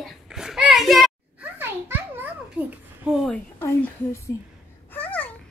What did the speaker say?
Hey, yeah. Hi, I'm Mama Pig. Hi, I'm Percy. Hi.